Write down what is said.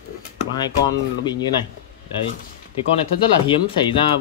Và hai con nó bị như này. Đấy. Thì con này thật rất là hiếm xảy ra.